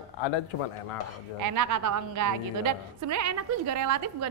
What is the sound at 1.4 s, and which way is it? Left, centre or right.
A woman's voice, right.